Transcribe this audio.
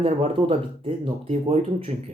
Vardı, o da bitti. Noktayı koydum çünkü.